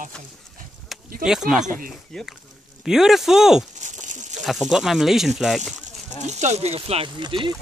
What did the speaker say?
Ich mache. Yep. Beautiful. I forgot my Malaysian flag. You don't bring a flag with you, do you?